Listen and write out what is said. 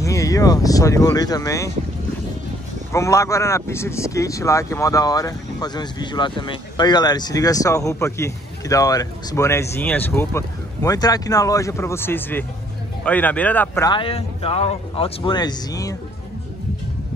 Aí, ó, só de rolê também. Vamos lá agora na pista de skate lá, que é mó da hora. Vou fazer uns vídeos lá também. Aí, galera, se liga só a roupa aqui, que da hora. Os bonezinhos, as roupas. Vou entrar aqui na loja pra vocês verem. Olha aí, na beira da praia e tal, altos bonezinhos.